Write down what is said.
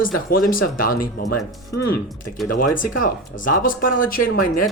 Знаходимося в даний момент. Таки доволі цікаво. Запуск Parallel Chain Mainnet.